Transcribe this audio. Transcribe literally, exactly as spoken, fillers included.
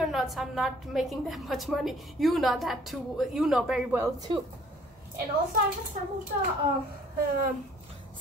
Or not, I'm not making that much money. You know that too. You know very well too. And also I have some of the uh, um,